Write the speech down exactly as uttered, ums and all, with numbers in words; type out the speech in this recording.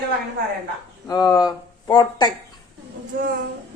അങ്ങനെ പറയണ്ട. ഓ, പൊട്ട.